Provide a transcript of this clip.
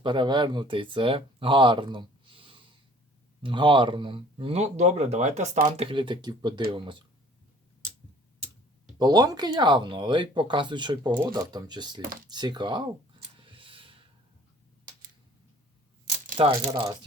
Перевернутий, це гарно. Гарно. Ну, добре, давайте стан тих літаків подивимось. Поломки явно, але й показують, що й погода в тому числі. Цікаво. Так, гаразд.